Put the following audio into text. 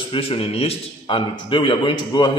Respiration in yeast, and today we are going to go ahead.